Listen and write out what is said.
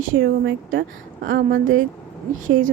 সেরকম একটা আমাদের সেই।